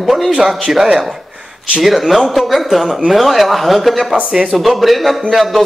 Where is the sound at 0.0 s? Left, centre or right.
Centre.